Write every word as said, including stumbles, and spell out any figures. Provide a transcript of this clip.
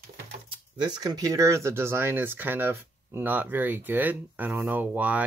This computer, the design is kind of not very good. I don't know why.